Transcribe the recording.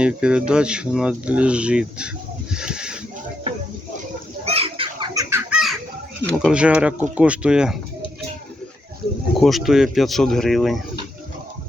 Передач надлежит. Ну, короче говоря, коштує 500 гривень.